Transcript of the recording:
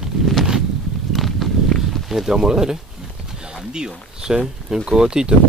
Mira, te va a morder, ¿eh? La bandido. Sí, el cogotito.